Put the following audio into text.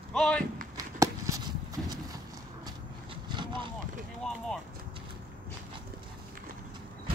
Going. Give me one more. Give me one more.